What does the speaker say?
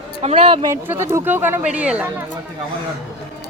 আমরা মেট্রোতে ঢুকেও কেন বেরিয়ে এলাম?